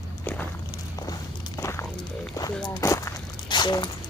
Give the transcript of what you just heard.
And the killer.